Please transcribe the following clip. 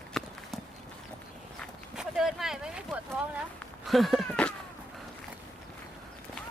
พอเดินมาไม่ปวดท้องแล้ว